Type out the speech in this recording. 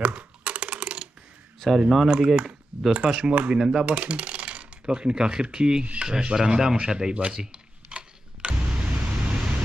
سر نان دیگه. دوستا شما بیننده باشین تا که آخر کی برنده موشه در ای بازی.